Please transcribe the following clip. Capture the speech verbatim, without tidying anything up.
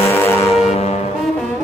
(no speech)